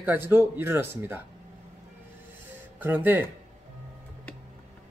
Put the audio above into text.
까지도 이르렀습니다. 그런데